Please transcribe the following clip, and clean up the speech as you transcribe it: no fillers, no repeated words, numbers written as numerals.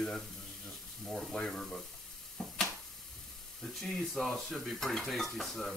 That is just more flavor, but the cheese sauce should be pretty tasty, so.